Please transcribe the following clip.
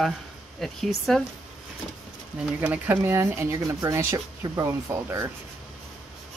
adhesive. And then you're going to come in and you're going to burnish it with your bone folder.